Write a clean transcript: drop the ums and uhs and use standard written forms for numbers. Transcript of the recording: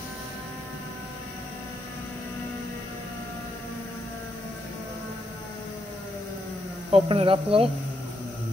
Open it up a little.